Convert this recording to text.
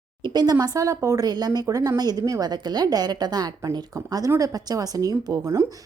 இப்போ இந்த மசாலா பவுடர் எல்லாமே கூட நம்ம எதுவுமே வதக்கலை, டைரெக்டாக தான் ஆட் பண்ணியிருக்கோம். அதனோட பச்சை வாசனையும் போகணும்.